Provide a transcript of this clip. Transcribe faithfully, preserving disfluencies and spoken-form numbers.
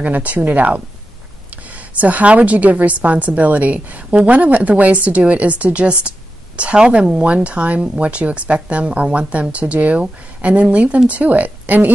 Gonna tune it out. So how would you give responsibility? Well, one of the ways to do it is to just tell them one time what you expect them or want them to do, and then leave them to it. And